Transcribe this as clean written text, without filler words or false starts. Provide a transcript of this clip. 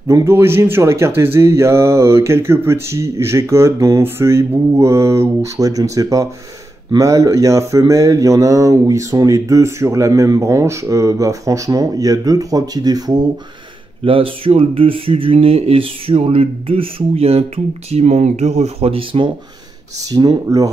Donc d'origine sur la carte SD, il y a quelques petits G-codes, dont ce hibou ou chouette, je ne sais pas, mâle, il y a un femelle, il y en a un où ils sont les deux sur la même branche. Bah franchement, il y a deux, trois petits défauts. Là, sur le dessus du nez et sur le dessous, il y a un tout petit manque de refroidissement. Sinon, le